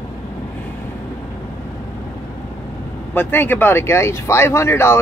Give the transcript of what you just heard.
But think about it, guys. $500